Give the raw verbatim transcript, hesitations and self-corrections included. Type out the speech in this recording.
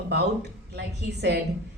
About, like he said.